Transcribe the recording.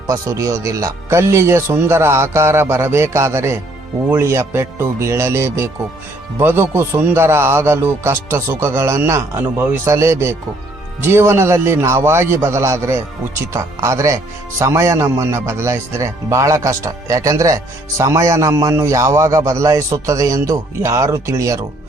ಸುರಿಯೋದಿಲ್ಲ. ಕಲ್ಲಿಗೆ ಸುಂದರ ಆಕಾರ ಬರಬೇಕಾದರೆ ಉಳಿಯ ಪೆಟ್ಟು ಬೀಳಲೇಬೇಕು. ಬದುಕು ಸುಂದರ ಆಗಲು ಕಷ್ಟ ಸುಖಗಳನ್ನು ಅನುಭವಿಸಲೇಬೇಕು. ಜೀವನದಲ್ಲಿ ನಾವಾಗಿ ಬದಲಾದರೆ ಉಚಿತ, ಆದರೆ ಸಮಯ ನಮ್ಮನ್ನು ಬದಲಾಯಿಸಿದರೆ ಬಹಳ ಕಷ್ಟ. ಯಾಕೆಂದರೆ ಸಮಯ ನಮ್ಮನ್ನು ಯಾವಾಗ ಬದಲಾಯಿಸುತ್ತದೆ ಎಂದು ಯಾರೂ ತಿಳಿಯರು.